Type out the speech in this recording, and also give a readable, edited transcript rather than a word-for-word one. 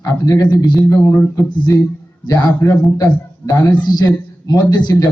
আপনাদের কাছে বিশেষভাবে অনুরোধ করতেছি যে আপনারা ভোটটা ধানের শীষের মধ্যে সিলটা।